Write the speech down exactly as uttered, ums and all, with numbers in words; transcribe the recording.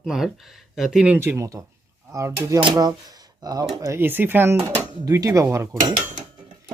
আপনার তিন ইঞ্চির মতো। আর যদি আমরা এসি ফ্যান দুইটি ব্যবহার করি।